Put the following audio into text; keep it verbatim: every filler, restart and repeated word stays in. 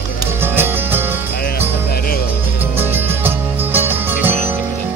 Joder, la de la falta de riesgo. Eh, Jiménez, Jiménez.